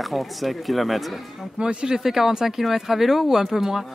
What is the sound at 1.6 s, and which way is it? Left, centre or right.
Speech, right.